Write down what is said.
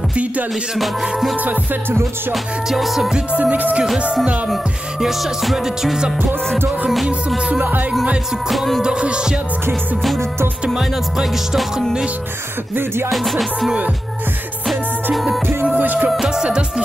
Widerlich, Mann. Nur zwei fette Lutscher, die außer Witze nichts gerissen haben. Ihr scheiß Reddit-User postet eure Memes, um zu einer Eigenheit zu kommen. Doch ihr Scherzkekse wurdet aus dem Einheitsbrei gestochen, nicht wie die 110. Sense Team mit Pingu, ich glaub, dass er das nicht.